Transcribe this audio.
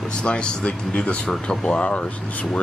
What's nice is they can do this for a couple hours and just wear